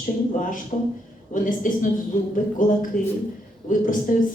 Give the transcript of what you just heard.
Що їм важко, вони стиснуть зуби, кулаки, випростають.